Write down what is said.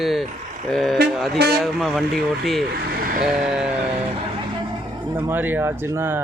அதிவேகமாக வண்டி ஓட்டி இந்த மாதிரி ஆச்சுன்னா.